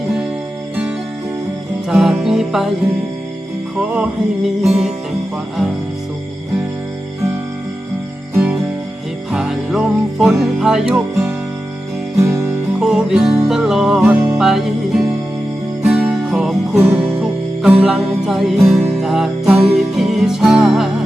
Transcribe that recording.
จากนี้ไป ขอให้มีแต่ความสุข ให้ผ่านลมฝนพายุ โควิดตลอดไป ขอบคุณทุกกำลังใจจากใจพี่ชาย